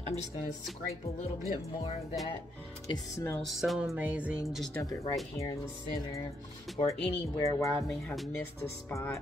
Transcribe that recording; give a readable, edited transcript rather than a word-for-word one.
I'm just gonna scrape a little bit more of that. It smells so amazing. Just dump it right here in the center or anywhere where I may have missed a spot.